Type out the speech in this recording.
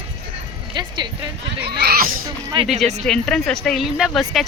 Just entrance ಇದು, ಇನ್ನೂ ತುಂಬಾ. ಇದು ಜಸ್ಟ್ ಎಂಟ್ರೆನ್ಸ್ ಅಷ್ಟೇ. ಇಲ್ಲಿಂದ ಬಸ್ ಕ್ಯಾಚ್.